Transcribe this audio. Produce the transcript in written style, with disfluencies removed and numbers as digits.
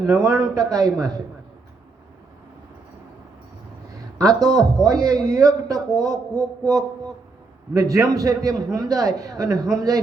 99% એમાં છે. આ તો હોય 1% કોક કોક ને જેમ છે તેમ સમજાય અને સમજાય.